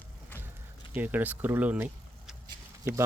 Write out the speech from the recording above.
ఇక్కడ స్క్రూలు ఉన్నాయి. ఈ.